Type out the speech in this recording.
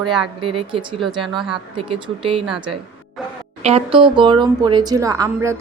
আগলে রেখেছিল যেন হাত থেকে ছুটেই না যায়। এত গরম পড়েছিল, আমরা।